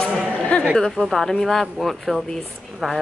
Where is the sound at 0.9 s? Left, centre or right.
Centre.